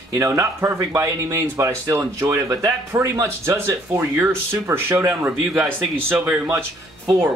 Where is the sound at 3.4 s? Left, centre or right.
Right.